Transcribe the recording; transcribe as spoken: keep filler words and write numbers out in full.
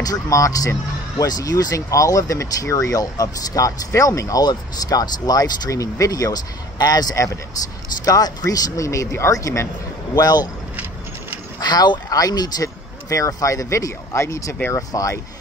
Patrick Moxon was using all of the material of Scott's filming, all of Scott's live streaming videos as evidence. Scott presciently made the argument, well, how I need to verify the video. I need to verify